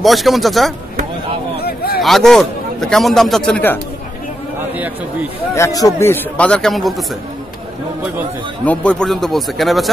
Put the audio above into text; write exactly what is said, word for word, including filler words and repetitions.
বয়স কেমন চাচা? আগর। তো কেমন দাম চাচ্ছেন এটা? একশো বিশ। একশো বিশ। বাজার কেমন বলতেছে? নব্বই বলছে। নব্বই পর্যন্ত বলছে। কেনা বেচা?